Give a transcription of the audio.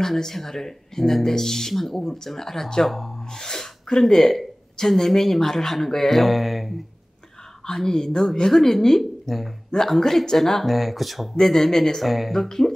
하는 생활을 했는데 심한 우울증을 앓았죠. 그런데 저 내면이 말을 하는 거예요. 네. 아니, 너 왜 그랬니? 네. 너 안 그랬잖아. 네, 그쵸. 내 내면에서. 네. 너 굉장히